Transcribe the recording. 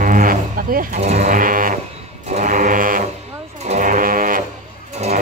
Laku ya.